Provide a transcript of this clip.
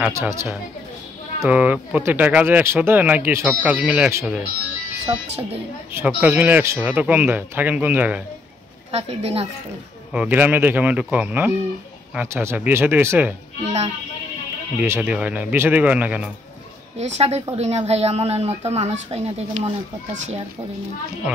আচ্ছা আচ্ছা, তো প্রত্যেকটা কাজে 100 দেয় নাকি সব কাজ মিলে 100 দেয়? সব দেয়। সব কাজ মিলে 100, এত কম দেয়? থাকেন কোন জায়গায়? থাকি দিনাজপুর। ও, গ্রামে দেখে আমার একটু কম না? আচ্ছা আচ্ছা, বিয়ে শাদী হয়েছে? না, বিয়ে শাদী হয় না। বিয়ে শাদী করেন না কেন? বিয়ে শাদী করি না ভাইয়া, মনের মতো মানুষ পাই না দেখে মনের কথা শেয়ার করি না।